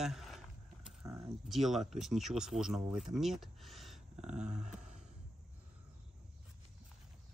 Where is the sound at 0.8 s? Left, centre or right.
Centre.